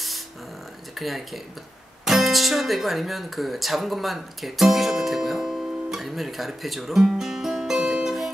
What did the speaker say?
이제 그냥 이렇게 뭐 치셔도 되고 아니면 그 잡은 것만 이렇게 튕기셔도 되고요. 아니면 이렇게 아르페지오로 해도 되고.